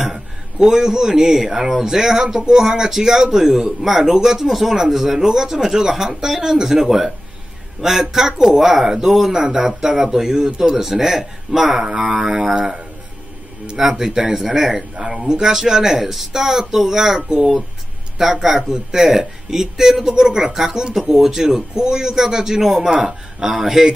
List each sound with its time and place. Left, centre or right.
0.7 s speech: centre
13.9 s speech: centre
15.1 s speech: right
15.4 s speech: centre